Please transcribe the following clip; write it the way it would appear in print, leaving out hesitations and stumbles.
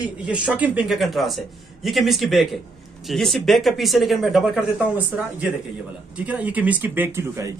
ये shocking pink का contrast है। ये कमीज की बैक है, ये सिर्फ बैक का पीस है, लेकिन मैं डबल कर देता हूँ इस तरह। ये देखिए ये वाला, ठीक है ना, ये कमीज की बैक की लुक आएगी।